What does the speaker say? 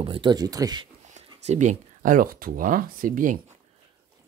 Ben, toi, tu triches. C'est bien. Alors toi, c'est bien.